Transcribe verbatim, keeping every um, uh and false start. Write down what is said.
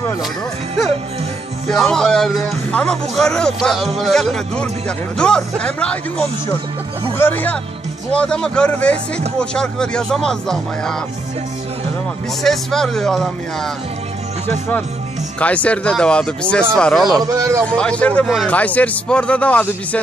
Böyle oldu. Ama- Araba nerede? Ama bu karı bak bir dakika dur bir dakika dur. Emre Aydın konuşuyor. Bu karıya bu adama karı verseydi bu şarkıları yazamazdı ama ya. Yazamaz. Bir ses ver diyor adam ya. Bir ses var. Kayseri'de de vardı bir ses var oğlum. Araba nerede amına Kayseri'de mi oynuyor? Kayseri Spor'da da vardı bir ses.